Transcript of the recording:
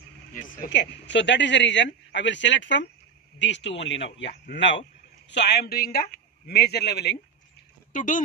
Yes, sir. Okay. So that is the reason I will select from these two only now. Yeah. Now, so I am doing the major leveling. To do